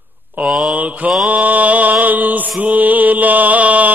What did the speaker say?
Akan sular.